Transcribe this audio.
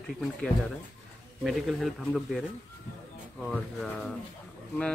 Treatment किया जा रहा है, मेडिकल हेल्प हम लोग दे रहे हैं और मैं।